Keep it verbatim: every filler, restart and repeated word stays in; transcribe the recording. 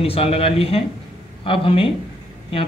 निशान लगा लिए हैं। अब हमें यहाँ।